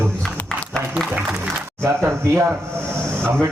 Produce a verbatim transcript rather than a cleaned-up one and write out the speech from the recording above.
Thank you, thank you. Doctor B R Ambedkar.